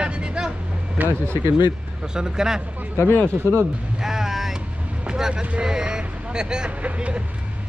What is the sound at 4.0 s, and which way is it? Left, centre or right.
Vehicle, centre.